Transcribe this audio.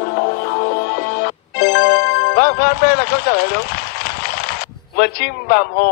Vâng, phương án B là câu trả lời đúng. Vườn chim Vàm Hồ.